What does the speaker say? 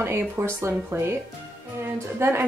On a porcelain plate. And then I